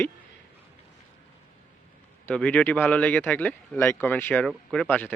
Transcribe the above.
তো ভিডিওটি ভালো লেগে থাকলে like, comment, share করে পাশে থাকবেন।